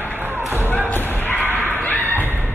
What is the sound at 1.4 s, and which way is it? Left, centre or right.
Bow-wow, left.